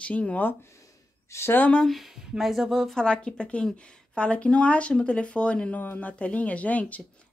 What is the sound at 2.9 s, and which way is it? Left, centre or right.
Speech, centre.